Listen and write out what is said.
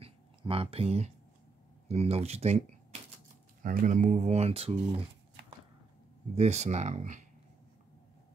My opinion. Let me know what you think. I'm gonna move on to this now.